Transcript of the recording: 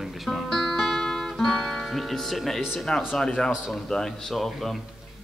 Englishman. And he's sitting outside his house one day, sort of.